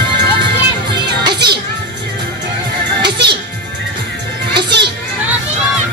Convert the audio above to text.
Así. Así. Así.